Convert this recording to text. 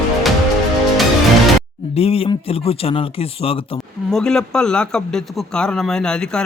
DVM Telugu ఛానల్కి స్వాగతం. మొగిలప్ప lockup డెత్కు కారణమైన అధికార.